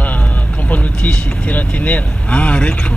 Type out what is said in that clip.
Camponotus tiratinera. Ah, raiky fô.